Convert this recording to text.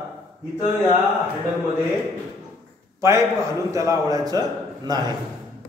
इथं या हँडलमध्ये पाईप घालून त्याला आवळायचं नाही.